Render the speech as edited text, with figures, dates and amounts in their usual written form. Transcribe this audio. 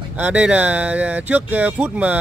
Đây là trước phút mà.